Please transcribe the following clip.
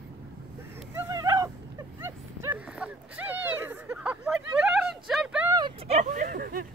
Because I don't. Jeez! I'm like, you gotta jump out to get it.